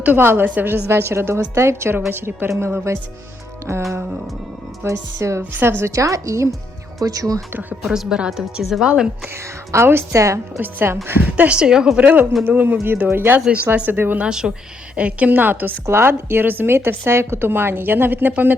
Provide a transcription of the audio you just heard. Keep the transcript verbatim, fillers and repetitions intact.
Готувалася вже з вечора до гостей. Вчора ввечері перемила весь, е, весь, все взуття і хочу трохи порозбирати ті завали. А ось це, ось це, те, що я говорила в минулому відео. Я зайшла сюди у нашу кімнату склад і, розумієте, все як у тумані. Я навіть не пам'ятаю,